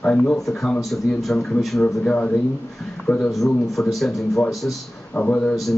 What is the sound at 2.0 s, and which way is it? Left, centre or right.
Speech, centre.